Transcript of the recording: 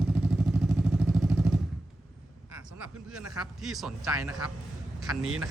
สำหรับเพื่อนๆนะครับที่สนใจนะครับคันนี้นะ